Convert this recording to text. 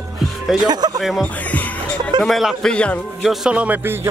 Ellos crema. No me las pillan, yo solo me pillo.